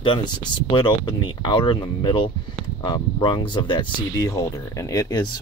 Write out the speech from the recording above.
Done is split open the outer and the middle rungs of that CD holder, and it is